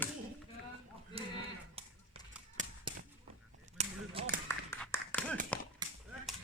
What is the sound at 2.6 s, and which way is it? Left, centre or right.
Whip, right.